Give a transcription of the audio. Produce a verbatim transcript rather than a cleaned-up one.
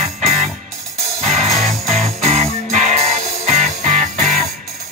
(no speech)